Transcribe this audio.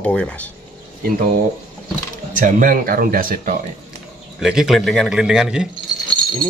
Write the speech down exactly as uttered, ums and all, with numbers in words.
Apa kuwi, Mas? Untuk jamang karo ndase tok. Lha iki klintingan-klintingan iki? Ini.